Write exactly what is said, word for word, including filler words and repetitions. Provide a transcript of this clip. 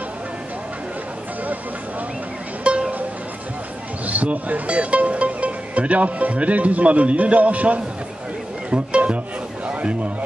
So. Hört ihr auch, hört ihr diese Mandoline da auch schon? Ja, prima.